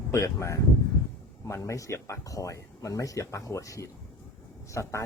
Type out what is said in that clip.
เปิดมา มันไม่เสียบปลั๊กคอย มันไม่เสียบปลั๊กหัวฉีด สตาร์ท